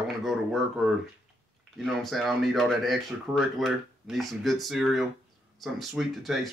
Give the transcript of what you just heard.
I want to go to work or, you know what I'm saying, I don't need all that extracurricular. Need some good cereal, something sweet to taste.